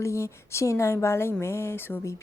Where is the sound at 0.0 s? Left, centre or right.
Left.